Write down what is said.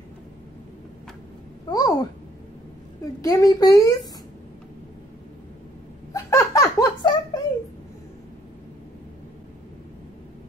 Oh, gimme peace. What's that face?